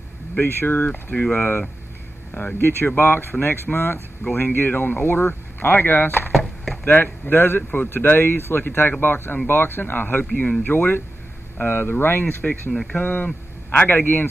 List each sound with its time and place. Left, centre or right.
0.4 s speech: left
2.3 s speech: left
6.3 s chop: centre
6.9 s a man's voice: left